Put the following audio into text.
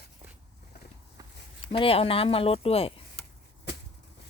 ไม่ได้เอาน้ำมาลดด้วย